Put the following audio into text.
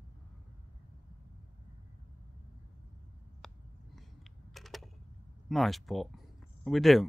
Nice putt. We didn't.